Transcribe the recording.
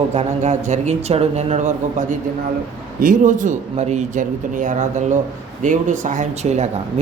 ఘనంగా జరిగించాడు. నిన్నటి వరకు 10 దినాలు ఈరోజు మరి జరుగుతున్న ఈ ఆరాధనలో దేవుడు సహాయం చేయలేక.